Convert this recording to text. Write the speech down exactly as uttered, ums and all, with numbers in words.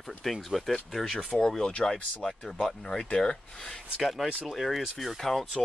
Different things with it. There's your four-wheel drive selector button right there. It's got nice little areas for your console.